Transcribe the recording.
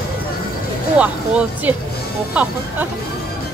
哇，火箭，火炮！